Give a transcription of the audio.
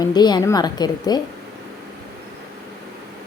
ചെയ്യാനും മറക്കരുത്.